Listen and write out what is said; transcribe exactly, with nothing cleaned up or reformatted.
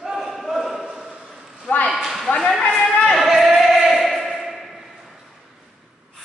Run. Run, run, run, run, run.